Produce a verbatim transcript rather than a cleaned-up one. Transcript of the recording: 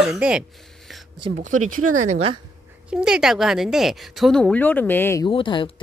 하는데 지금 목소리 출연하는 거야? 힘들다고 하는데 저는 올여름에 요 다육들.